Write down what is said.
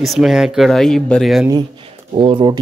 इसमें है कढ़ाई, बिरयानी और रोटी।